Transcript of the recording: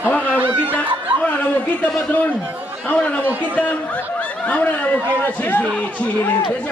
Ahora la boquita, patrón. Ahora la boquita. Ahora la boquita. Sí, sí, chile.